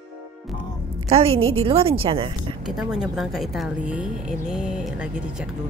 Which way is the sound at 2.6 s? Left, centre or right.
Centre.